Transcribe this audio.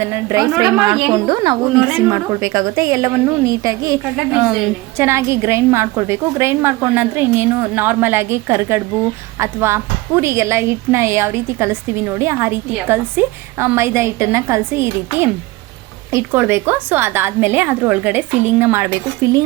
ಅದನ್ನು dry fry ಮಾಡಿಕೊಂಡು ನಾವು ಮಿಕ್ಸಿ ಮಾಡ್ಕೊಳ್ಬೇಕಾಗುತ್ತೆ. ಎಲ್ಲವನ್ನು ನೀಟಾಗಿ ಚೆನ್ನಾಗಿ ಗ್ರೈಂಡ್ ಮಾಡ್ಕೊಳ್ಬೇಕು. ಗ್ರೈಂಡ್ ಮಾಡ್ಕೊಂಡ ನಂತರ ಇನ್ನೇನು ನಾರ್ಮಲಾಗಿ ಕರ್ಗಡುಬು ಅಥವಾ ಪೂರಿಗೆಲ್ಲ ಹಿಟ್ಟನ್ನ ಯಾವ ರೀತಿ ಕಲಿಸ್ತೀವಿ ನೋಡಿ, ಆ ರೀತಿ ಕಲಸಿ ಮೈದಾ ಹಿಟ್ಟನ್ನು ಕಲಸಿ ಈ ರೀತಿ ಇಟ್ಕೊಳ್ಬೇಕು. ಸೊ ಅದಾದಮೇಲೆ ಅದ್ರ ಒಳಗಡೆ ಫಿಲ್ಲಿಂಗ್ನ ಮಾಡಬೇಕು. ಫಿಲ್ಲಿಂಗ್.